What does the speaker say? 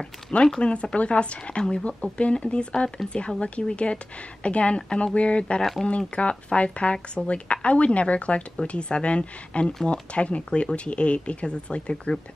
Let me clean this up really fast and we will open these up and see how lucky we get. Again, I'm aware that I only got 5 packs, so like I would never collect OT7 and well, technically OT8 because it's like the group